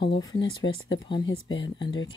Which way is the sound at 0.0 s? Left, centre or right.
Centre.